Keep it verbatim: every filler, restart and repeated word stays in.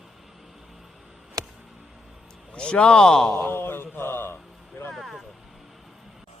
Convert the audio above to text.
Good shot. 어, 좋다. 내려간다, 펴서.